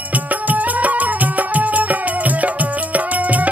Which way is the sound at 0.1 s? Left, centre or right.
Right.